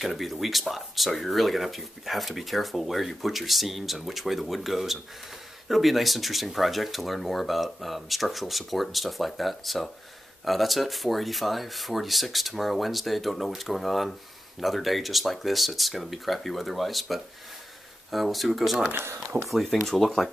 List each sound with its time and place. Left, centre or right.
0.0 s speech: centre
18.9 s speech: right
19.4 s speech: centre
19.8 s speech: centre